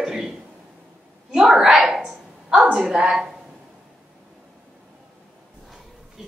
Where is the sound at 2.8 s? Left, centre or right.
Centre.